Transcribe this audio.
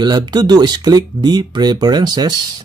You'll have to do is click the preferences.